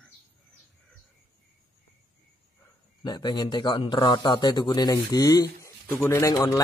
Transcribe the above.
Nek pengen tekok nrotote tukune ning ndi? Tukune ning online.